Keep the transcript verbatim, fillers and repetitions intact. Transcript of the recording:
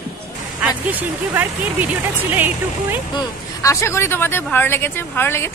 আজকে সিংকি পার্কের ভিডিওটা ছিল এইটুকুই। হুম, আশা করি তোমাদের ভালো লেগেছে। ভালো লেগে।